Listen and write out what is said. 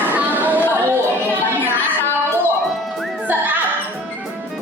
ชาบู ชาบู สะอาด